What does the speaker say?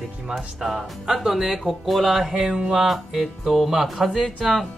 できました。あとね、ここら辺は、まあ、かずえちゃん。